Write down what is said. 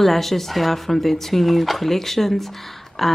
Lashes here from the two new collections.